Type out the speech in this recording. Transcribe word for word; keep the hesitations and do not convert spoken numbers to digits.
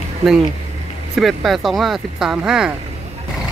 หนึ่ง สิบเอ็ดแปดสองห้าสิบสามห้า